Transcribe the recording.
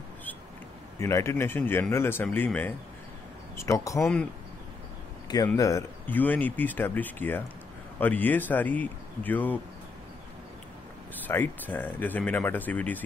United nation general assembly में Stockholm के अंदर UNEP establish किया और ये सारी जो साइट्स हैं जैसे मिनामाटा CBDC,